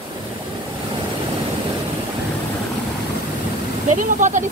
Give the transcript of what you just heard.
Jadi mau foto di